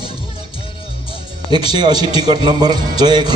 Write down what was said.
180 ticket number Jay.